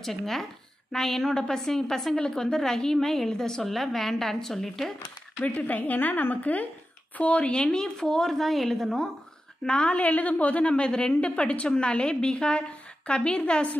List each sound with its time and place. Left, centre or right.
0.0 s a woman's voice: centre
5.4 s a woman's voice: left; by 9.1 s centre
9.7 s a woman's voice: left